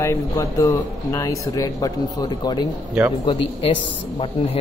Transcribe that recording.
We've got the nice red button for recording. Yep. We've got the S button here.